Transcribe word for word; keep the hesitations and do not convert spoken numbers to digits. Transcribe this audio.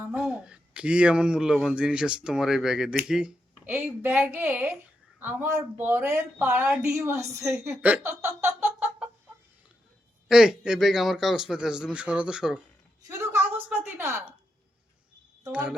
জানো কি এমন মূল্যবান জিনিস আছে তোমার এই ব্যাগে দেখি? এই ব্যাগে আমার বরের পাড়া ডিম আছে। এই এই ব্যাগে আমার কাগজপাতি আছে, তুমি সরো তো সরো। শুধু কাগজপাতি না, তোমার।